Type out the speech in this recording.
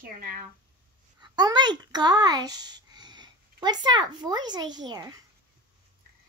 Here now. Oh my gosh. What's that voice I hear?